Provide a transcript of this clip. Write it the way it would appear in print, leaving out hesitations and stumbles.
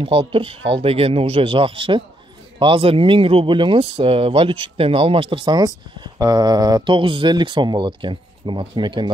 Калыптыр, ал дегени уже жакшы. Азыр 1000 рубльңуз валютчиктен алмаштырсаңыз, 950 сом болот экен, урматтуу мекендештер.